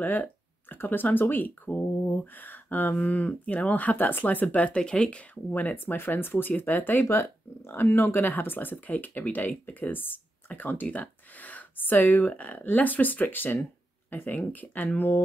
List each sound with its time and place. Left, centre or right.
0.0 s speech: left
4.7 s speech: centre
5.3 s speech: left
7.1 s speech: left